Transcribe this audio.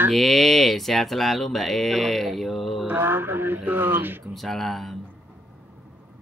Ye, sehat selalu, Mbak E. Yo. Assalamualaikum. Waalaikumsalam.